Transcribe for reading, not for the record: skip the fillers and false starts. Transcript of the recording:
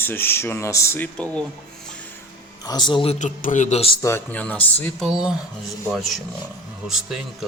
Що насипало. А золи тут предостатньо насипало. Ось бачимо, густенька.